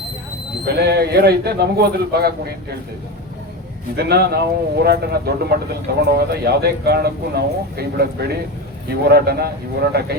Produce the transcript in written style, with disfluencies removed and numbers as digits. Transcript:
ಈ ಬೆಲೆ ಏರೈತೆ, ನಮಗೂ ಅದ್ರಲ್ಲಿ ಭಾಗ ಕೊಡಿ ಅಂತ ಹೇಳ್ತಾ ಇದ್ದಾರೆ. ಇದನ್ನ ನಾವು ಹೋರಾಟನ ದೊಡ್ಡ ಮಟ್ಟದಲ್ಲಿ ತಗೊಂಡು ಹೋಗೋದ. ಯಾವುದೇ ಕಾರಣಕ್ಕೂ ನಾವು ಕೈ ಬಿಡೋದ್ ಬೇಡಿ ಈ ಹೋರಾಟನ. ಈ ಹೋರಾಟ ಕೈ.